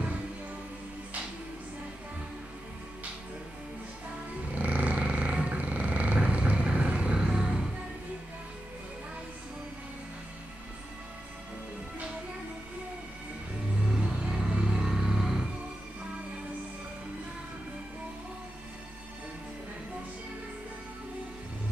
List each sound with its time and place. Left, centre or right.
4.6 s a sound: right
7.2 s music: centre
13.8 s music: centre
14.6 s vehicle: centre